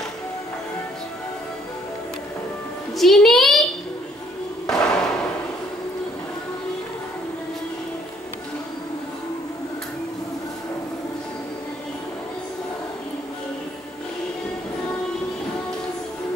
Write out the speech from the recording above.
Jini.